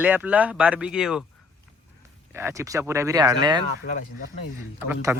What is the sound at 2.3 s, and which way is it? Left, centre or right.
Speech, centre.